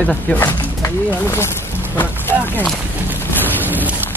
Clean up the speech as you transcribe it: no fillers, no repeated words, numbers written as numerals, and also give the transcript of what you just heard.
Kita, yuk. Iya, halus ya. Oke.